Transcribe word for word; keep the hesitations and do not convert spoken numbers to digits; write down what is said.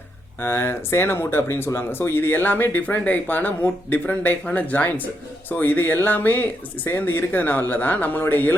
அஹ், சேனை மூட்டு அப்படின்னு சொல்லுவாங்க. ஸோ இது எல்லாமே different டைப்பான mood, different டைப்பான joints. So இது எல்லாமே சேர்ந்து இருக்கிறதுனால தான் நம்மளுடைய எலும்பு.